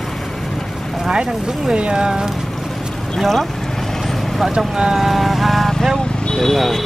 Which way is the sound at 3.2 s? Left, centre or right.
Centre.